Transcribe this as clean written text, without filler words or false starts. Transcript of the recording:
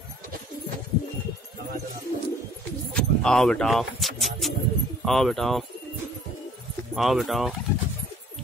आओ बेटा आओ, आओ बेटा आओ, आओ बेटा आओ।